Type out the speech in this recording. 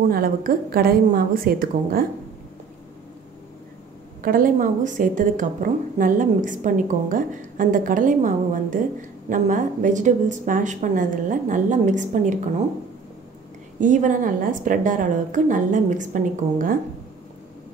அளவுக்கு கடலை மாவு சேர்த்துக்கோங்க. கடலை மாவு சேர்த்ததுக்கப்புறம் நல்லா மிக்ஸ் பண்ணிக்கோங்க. அந்த கடலை மாவு வந்து நம்ம வெஜிடபிள்ஸ் மேஷ் பண்ணதில் நல்லா மிக்ஸ் பண்ணியிருக்கணும். ஈவனாக நல்லா ஸ்ப்ரெட் ஆகிற அளவுக்கு நல்லா மிக்ஸ் பண்ணிக்கோங்க.